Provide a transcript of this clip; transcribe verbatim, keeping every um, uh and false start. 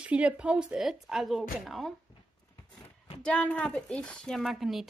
Viele Post-its, also genau. Dann habe ich hier Magnete.